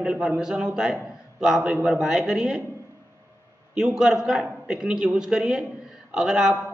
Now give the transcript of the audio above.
Formation होता है तो आप एक बार बाय करिए, you curve का टेक्निक यूज करिए। अगर आप।